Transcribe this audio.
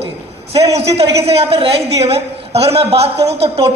Same उसी तरीके से यहाँ पे रैंक दिए हुए। अगर मैं बात करूं तो टोटल।